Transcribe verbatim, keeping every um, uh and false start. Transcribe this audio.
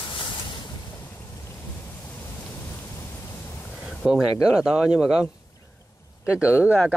Phôm hạt rất là to nha bà con. Cái cử.